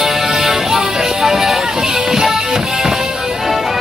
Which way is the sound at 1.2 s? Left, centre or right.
Centre.